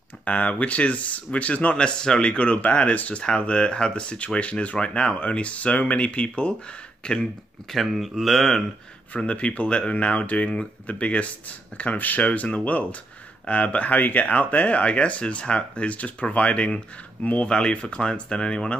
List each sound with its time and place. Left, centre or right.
0.2 s speech: left
1.8 s speech: left
2.3 s speech: left
7.7 s speech: centre
9.1 s speech: left
17.5 s speech: left